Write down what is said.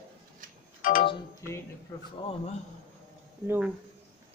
Wasn't Pete a performer? No.